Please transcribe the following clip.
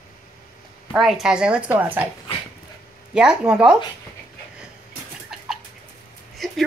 All right, Tazai, let's go outside. Yeah, you want to go?